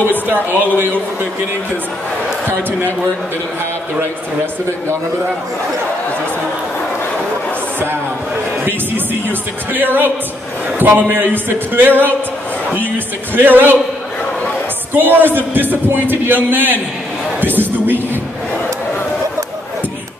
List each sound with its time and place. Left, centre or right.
0.3 s a man's voice: right
8.6 s a man's voice: right
15.0 s a man's voice: right